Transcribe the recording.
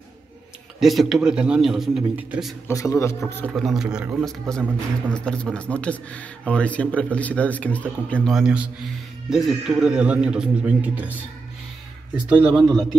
10 de octubre del año 2023. Los saluda el profesor Fernando Rivera Gómez. Que pasen buenos días, buenas tardes, buenas noches. Ahora y siempre, felicidades quien está cumpliendo años desde octubre del año 2023. Estoy lavando la